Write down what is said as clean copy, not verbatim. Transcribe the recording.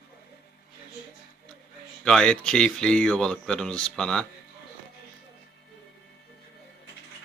Gayet keyifle yiyor balıklarımız ıspanağı.